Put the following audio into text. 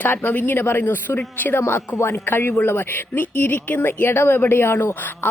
ആത്മാവ് ഇങ്ങനെ പറയുന്നു, സുരക്ഷിതമാക്കുവാൻ കഴിവുള്ളവൻ. നീ ഇരിക്കുന്ന ഇടം എവിടെയാണോ?